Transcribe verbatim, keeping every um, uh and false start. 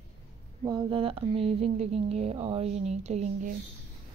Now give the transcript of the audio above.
बहुत ज़्यादा अमेजिंग लगेंगे और यूनिक लगेंगे।